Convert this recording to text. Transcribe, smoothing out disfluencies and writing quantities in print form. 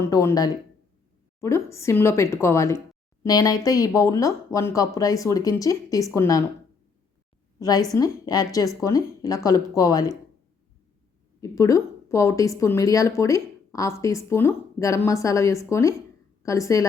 ఉండాలి. ఇప్పుడు సిమ్లో పెట్టుకోవాలి. నేనైతే ఈ బౌల్లో 1 కప్పు రైస్ ఉడికించి తీసుకున్నాను. రైస్ని యాడ్ చేసుకొని ఇలా కలుపుకోవాలి. ఇప్పుడు పావు టీ స్పూన్ మిరియాల పొడి, half tea spoon garam masala వేసుకొని కలిసేలా.